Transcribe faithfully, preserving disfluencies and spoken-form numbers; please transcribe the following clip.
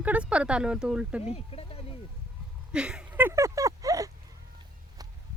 इकडेच परत आलो होतो उलट मी.